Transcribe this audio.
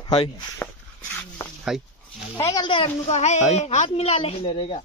Hi. Hi. Hi कर दे, हाय, हाथ मिला ले।